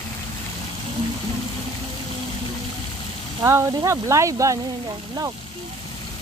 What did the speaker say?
Oh, they have live band in there. Look.